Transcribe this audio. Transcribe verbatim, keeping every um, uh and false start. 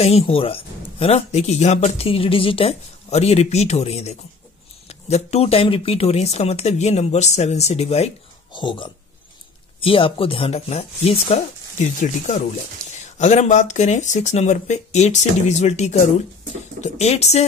कहीं हो रहा है, है ना। देखिए यहाँ पर थ्री डिजिट है और ये रिपीट हो रही है। देखो जब to time repeat हो रही है इसका मतलब ये नंबर सेवन से डिवाइड होगा। ये आपको ध्यान रखना है, ये इसका डिविजिबिलिटी का रूल है। अगर हम बात करें सिक्स नंबर पे एट से डिविजिबिलिटी का रूल, तो एट से।